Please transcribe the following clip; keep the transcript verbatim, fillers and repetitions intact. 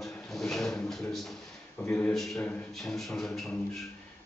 Grzechem, który jest o wiele jeszcze cięższą rzeczą niż